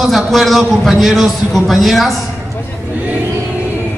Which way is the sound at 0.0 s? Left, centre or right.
Centre.